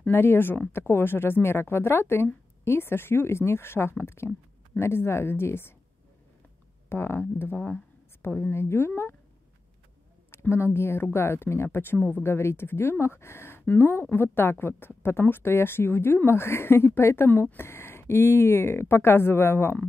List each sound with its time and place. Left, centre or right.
0.1 s speech: left
6.9 s speech: left
10.4 s speech: left